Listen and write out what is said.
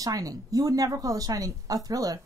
Shining. You would never call The Shining a thriller.